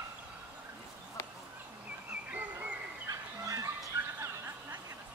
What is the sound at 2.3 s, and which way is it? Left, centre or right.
Bird, right.